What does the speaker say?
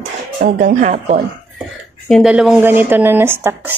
Hanggang hapon. Yung dalawang ganito na na-stock.